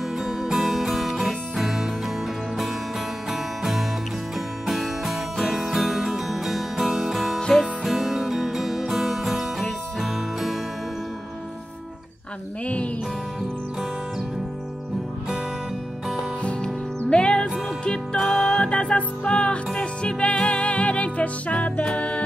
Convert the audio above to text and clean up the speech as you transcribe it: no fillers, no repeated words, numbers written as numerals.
Jesus, Jesus, Jesus, Jesus. Amém. Mesmo que todas as portas estiverem fechadas,